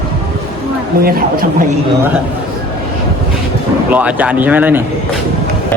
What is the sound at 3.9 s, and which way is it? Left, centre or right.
Speech, centre.